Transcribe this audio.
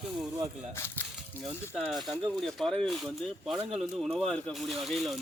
உருவாக்கலை. இங்கே வந்து தங்கக்கூடிய பறவைகளுக்கு வந்து பழங்கள் வந்து உணவாக இருக்கக்கூடிய வகையில்.